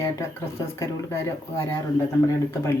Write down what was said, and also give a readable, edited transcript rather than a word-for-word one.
ആയിട്ട് ക്രിസ്മസ് കരോളുകാർ വരാറുണ്ട് നമ്മുടെ അടുത്ത പള്ളി.